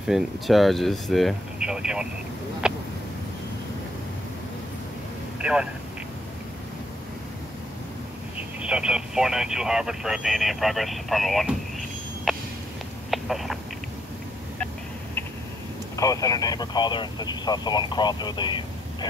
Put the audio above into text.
Different charges there. Charlie K1. K1. Steps up 492 Harvard for a B&E in progress, apartment 1. Call center neighbor called her and said she saw someone crawl through the